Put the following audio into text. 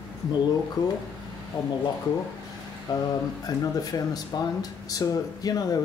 Moloko or Moloko, another famous band. So, you know, there